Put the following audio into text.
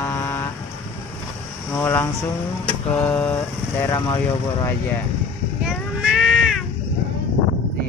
Mau langsung ke daerah Malioboro aja. Nih.